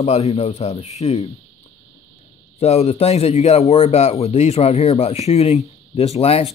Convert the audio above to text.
Somebody who knows how to shoot. So the things that you got to worry about with these right here about shooting, this latch